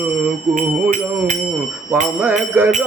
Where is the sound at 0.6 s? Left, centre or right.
Right.